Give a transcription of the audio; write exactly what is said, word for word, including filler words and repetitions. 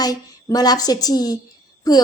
มารับเสียทีเผื่อ